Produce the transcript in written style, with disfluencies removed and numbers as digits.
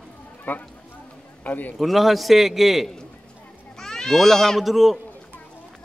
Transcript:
උන්වහන්සේගේ ගෝල හාමුදුරුවෝ.